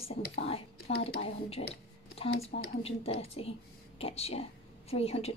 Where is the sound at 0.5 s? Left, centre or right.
Left.